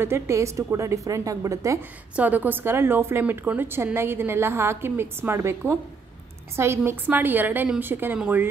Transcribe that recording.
Taste ಕೂಡ different ಆಗಿಬಿಡುತ್ತೆ. So ಅದಕ್ಕೋಸ್ಕರ ಲೋ ಫ್ಲೇಮ್ ಇಟ್ಕೊಂಡು ಚೆನ್ನಾಗಿ ಇದನ್ನೆಲ್ಲ ಹಾಕಿ ಮಿಕ್ಸ್ ಮಾಡಬೇಕು. ಸೊ ಇದು ಮಿಕ್ಸ್ ಮಾಡಿ 2 ನಿಮಿಷಕ್ಕೆ ನಿಮ್ಗೆ ಒಳ್ಳೆ.